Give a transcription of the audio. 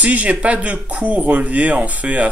Si j'ai pas de coût relié en fait à